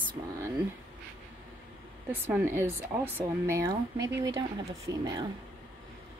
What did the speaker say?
This one is also a male. Maybe we don't have a female.